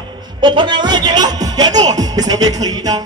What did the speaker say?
But on a regular, you know, we say we clean and